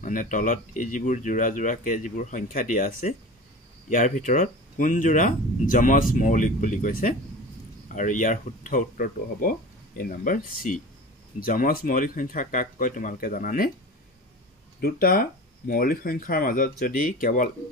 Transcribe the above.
মানে তলত এই যিবোৰ যোৰা যোৰাকৈ যিবোৰ সংখ্যা দিয়া আছে, ইয়াৰ ভিতৰত কোন যোৰা যমজ মৌলিক বুলি কৈছে। আৰু ইয়াৰ শুদ্ধ উত্তৰটো হ'ব এই নম্বৰ চি। যমজ মৌলিক সংখ্যা কাক কয় তোমালোকে জানানে? দুটা মৌলিক সংখ্যাৰ মাজত যদি কেৱল